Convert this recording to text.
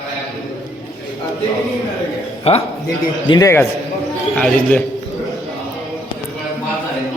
हा, दिंडी आहे का आज? आज इथले.